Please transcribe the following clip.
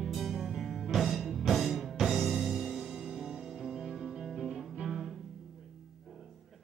(no speech)